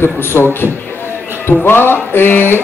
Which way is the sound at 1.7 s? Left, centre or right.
Left.